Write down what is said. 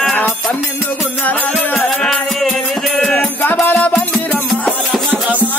12 గున్నారా కాబాల బందిరమ్మ.